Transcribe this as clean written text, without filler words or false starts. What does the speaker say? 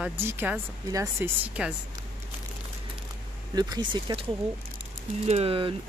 10 cases et là c'est 6 cases. Le prix c'est 4 euros.